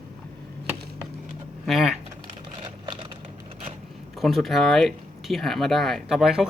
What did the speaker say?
นะ คนสุดท้ายที่หามาได้ ต่อไปเขา